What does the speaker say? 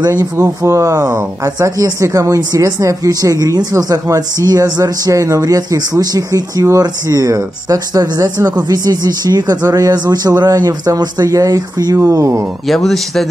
Не покупал. А так, если кому интересно, я пью чай Гринфилд, Ахмад Ти и Азерчай, но в редких случаях и Кертис. Так что обязательно купите эти чаи, которые я озвучил ранее, потому что я их пью. Я буду считать.